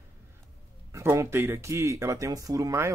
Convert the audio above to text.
ponteira aqui, ela tem um furo maior.